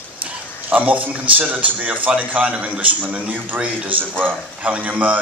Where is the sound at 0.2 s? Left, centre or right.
Right.